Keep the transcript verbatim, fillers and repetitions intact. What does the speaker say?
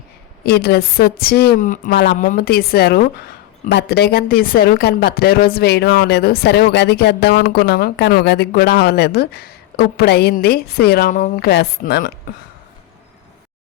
ఈ డ్రెస్ వచ్చి వాళ్ళ అమ్మమ్మ తీశారు, బర్త్డే కానీ తీశారు, కానీ బర్త్డే రోజు వేయడం అవ్వలేదు. సరే ఉగాదికి వేద్దాం అనుకున్నాను, కానీ ఉగాదికి కూడా అవ్వలేదు. ఇప్పుడు అయ్యింది, శ్రీరామనవమికి వేస్తున్నాను.